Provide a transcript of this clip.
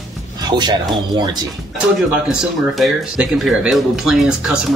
I wish I had a home warranty. I told you about ConsumerAffairs. They compare available plans, customer